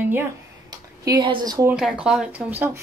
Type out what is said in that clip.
And yeah, he has his whole entire closet to himself.